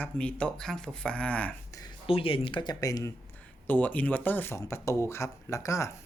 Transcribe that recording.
มีโต๊ะข้างโซฟา ตู้เย็นก็จะเป็นตัวอินเวอร์เตอร์2ประตูครับ แล้วก็